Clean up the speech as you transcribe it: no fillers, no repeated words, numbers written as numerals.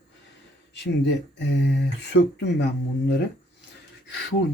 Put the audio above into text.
Şimdi söktüm ben bunları. Şurada.